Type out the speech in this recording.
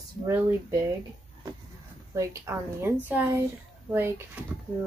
It's really big, like on the inside, like.